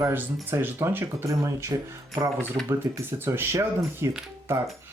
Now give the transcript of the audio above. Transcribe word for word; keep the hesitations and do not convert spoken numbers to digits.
Цей жетончик, отримуючи право зробити після цього ще один хід. Так.